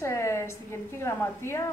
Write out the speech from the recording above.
Στη Γενική Γραμματεία.